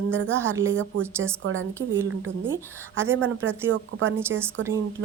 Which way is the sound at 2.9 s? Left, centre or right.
Centre.